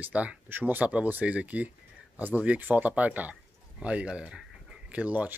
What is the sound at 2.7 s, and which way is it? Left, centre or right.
Speech, right.